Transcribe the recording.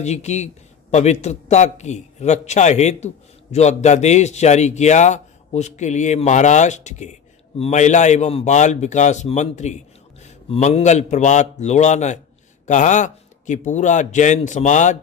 जी की पवित्रता की रक्षा हेतु जो अध्यादेश जारी किया, उसके लिए महाराष्ट्र के महिला एवं बाल विकास मंत्री मंगल प्रभात लोढ़ा ने कहा कि पूरा जैन समाज।